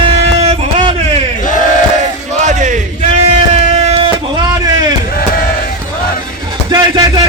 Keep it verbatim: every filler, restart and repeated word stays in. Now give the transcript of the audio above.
Bhavani Shivaji, Jai Bhavani, Jai Jai Jai.